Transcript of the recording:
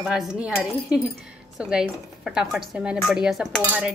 आवाज़ नहीं आ रही। सो गाइज फटाफट से मैंने बढ़िया सा पोहा रेडी।